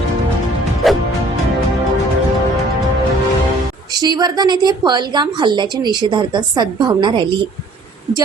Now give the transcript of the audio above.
श्रीवर्धन येथे पहलगाम हल्ल्याच्या निषेधार्थ सद्भावना रॅली.